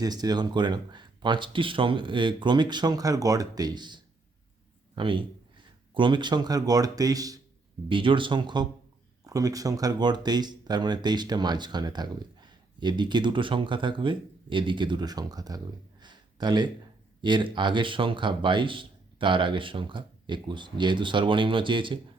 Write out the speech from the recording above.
এসছে যখন করে নাও। পাঁচটি ক্রমিক সংখ্যার গড় 23। আমি ক্রমিক সংখ্যার গড় 23, বিজোড় সংখ্যক ক্রমিক সংখ্যার গড় 23, তার মানে 23টা মাঝখানে থাকবে, এদিকে দুটো সংখ্যা থাকবে, এদিকে দুটো সংখ্যা থাকবে। তাহলে এর আগের সংখ্যা 22, তার আগের সংখ্যা 21, যেহেতু সর্বনিম্ন চেয়েছে।